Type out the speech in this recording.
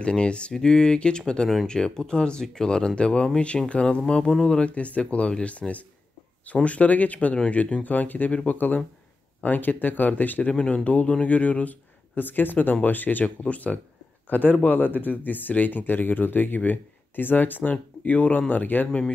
Geldiniz. Videoya geçmeden önce bu tarz videoların devamı için kanalıma abone olarak destek olabilirsiniz. Sonuçlara geçmeden önce dünkü ankete bir bakalım. Ankette kardeşlerimin önde olduğunu görüyoruz. Hız kesmeden başlayacak olursak Kader Bağları dizisi reytingleri görüldüğü gibi dizi açısından iyi oranlar gelmemiş.